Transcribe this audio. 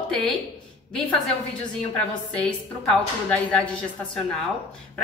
Voltei, vim fazer um videozinho pra vocês pro cálculo da idade gestacional. Pra